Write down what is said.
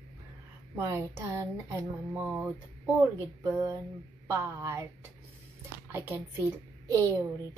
My tongue and my mouth all get burned, but I can feel every.